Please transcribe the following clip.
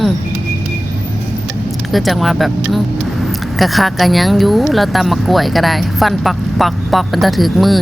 คือจั่งว่าแบบ กะคักกะหยังอยู่ ลาวตำหมากกล้วยก็ได้ ฟันปักปักปัก เป็นตาถืกมือ